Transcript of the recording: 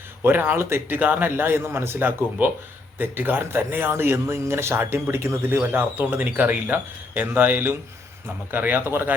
ഒരാൾ തെറ്റുകാരനല്ല എന്ന് മനസ്സിലാക്കുമ്പോൾ തെറ്റുകാരൻ തന്നെയാണ് എന്ന് ഇങ്ങനെ ശാഠ്യം പിടിക്കുന്നതിൽ വല്ല അർത്ഥമുണ്ടെന്ന് എനിക്കറിയില്ല. എന്തായാലും നമുക്കറിയാത്ത കുറേ.